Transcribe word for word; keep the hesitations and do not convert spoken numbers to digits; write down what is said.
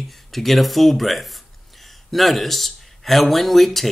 to get a full breath. Notice how when we